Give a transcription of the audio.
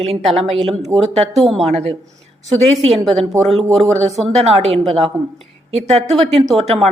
தலைமையிலும் ஒரு தத்துவமானது. சுதேசி என்பதன் பொருள் ஒருவரது சொந்த நாடு என்பதாகும். இத்தத்துவத்தின் தோற்றமான.